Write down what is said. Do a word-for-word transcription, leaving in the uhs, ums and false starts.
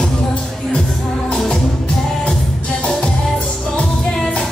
A few times in the past, never last strong as.